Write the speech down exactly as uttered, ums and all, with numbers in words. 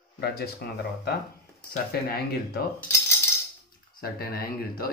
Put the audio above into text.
Draw చేసుకున్న తర్వాత certain యాంగిల్తో certain యాంగిల్తో.